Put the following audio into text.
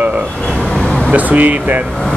the sweet and.